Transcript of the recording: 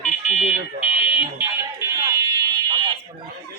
শিবিরে।